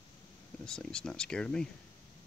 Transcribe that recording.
This thing's not scared of me.